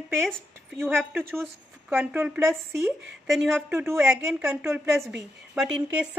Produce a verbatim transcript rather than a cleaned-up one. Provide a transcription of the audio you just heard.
Paste, you have to choose Control plus C, then you have to do again Control plus V. But in case